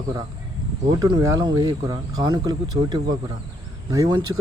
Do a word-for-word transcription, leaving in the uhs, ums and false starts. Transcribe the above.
ఓటును వేలం వేయకురా, కానుకలకు చోటివ్వకురా, నయవంచకుల.